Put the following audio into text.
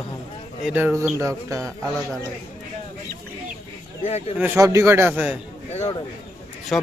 এটার ওজনটা একটা আলাদা আলাদা। সব কয়টা আছে? সব।